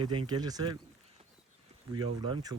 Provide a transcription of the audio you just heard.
Denk gelirse bu yavruların çok.